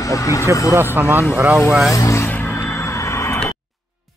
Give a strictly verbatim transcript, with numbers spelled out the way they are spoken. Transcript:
और पीछे पूरा सामान भरा हुआ है।